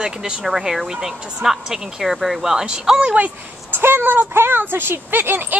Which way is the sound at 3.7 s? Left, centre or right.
Right.